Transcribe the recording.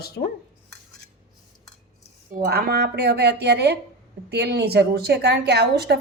તો આમાં આપણે હવે અત્યારે તેલની જરૂર છે, કારણ કે આવું સ્ટફ.